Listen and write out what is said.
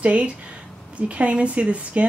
State. You can't even see the skin.